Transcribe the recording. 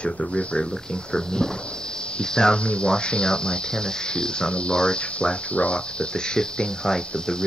Of the river looking for meat. He found me washing out my tennis shoes on a large flat rock that the shifting height of the